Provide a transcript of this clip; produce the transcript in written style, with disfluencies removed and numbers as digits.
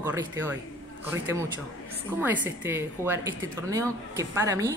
Corriste hoy, corriste mucho. Sí. ¿Cómo es jugar este torneo que para mí